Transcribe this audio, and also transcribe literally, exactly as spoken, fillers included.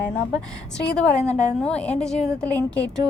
അപ്പോൾ ശ്രീതു പറയുന്നുണ്ടായിരുന്നു, എന്റെ ജീവിതത്തിൽ എനിക്ക് ഏറ്റവും